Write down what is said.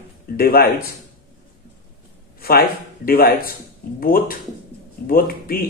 divides 5 divides both p.